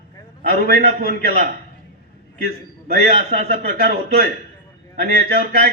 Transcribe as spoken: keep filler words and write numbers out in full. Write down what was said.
आरुबाईंना phone केला की भाई, असा असा प्रकार होतोय आणि याच्यावर काय.